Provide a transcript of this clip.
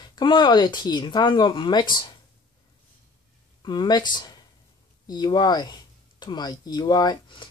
咁我哋填翻個5x、5x、2y 同埋2y。